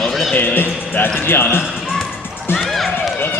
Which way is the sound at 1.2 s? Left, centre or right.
Left.